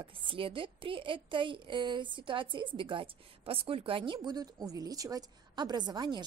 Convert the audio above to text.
Следует при этой ситуации избегать, поскольку они будут увеличивать образование.